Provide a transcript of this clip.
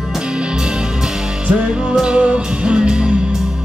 Take love free.